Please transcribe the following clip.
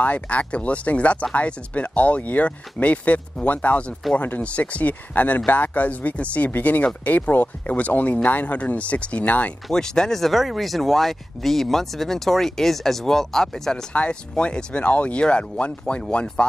Active listings. That's the highest it's been all year. May 5th, 1,460. And then back, as we can see, beginning of April, it was only 969, which then is the very reason why the months of inventory is as well up. It's at its highest point it's been all year at 1.15.